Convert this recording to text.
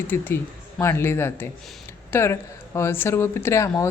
तिथी मानली जाते. तर सर्वपित्री अमावस्या.